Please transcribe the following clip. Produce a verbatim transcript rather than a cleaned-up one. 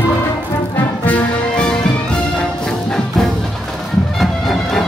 (no speech)